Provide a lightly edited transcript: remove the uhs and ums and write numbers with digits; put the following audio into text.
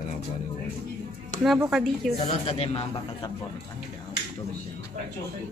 Mga bocadillos. Salod ta de mamba katabor. Ano daw?